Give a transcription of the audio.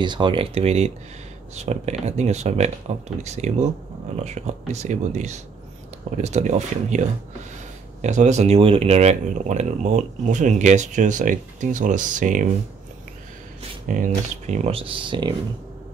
This is how you activate it. Swipe back. I think you swipe back up to disable. I'm not sure how to disable this. I'll just turn it off from here. Yeah, so that's a new way to interact with the one-handed mode. Motion and gestures, I think it's all the same. And it's pretty much the same.